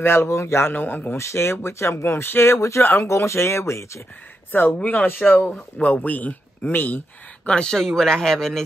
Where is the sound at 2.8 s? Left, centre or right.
Left.